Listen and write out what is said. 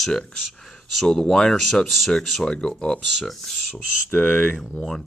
6. So the y-intercept's 6, so I go up 6. So stay 1,